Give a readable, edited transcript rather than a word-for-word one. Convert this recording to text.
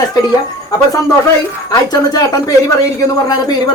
Taste അടിക്കാം. അപ്പൊ സന്തോഷമായി. അയച്ചെന്ന ചേട്ടൻ പേര് പറയായിരിക്കും എന്ന് പറഞ്ഞാൽ പേര്.